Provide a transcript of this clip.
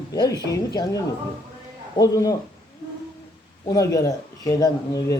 Her şeyimi kendim yapıyorum. Odunu ona göre şeyden.